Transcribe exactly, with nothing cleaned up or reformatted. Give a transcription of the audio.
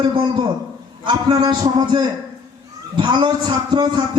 বলবো, আপনারা সমাজে ভালো ছাত্র ছাত্রী।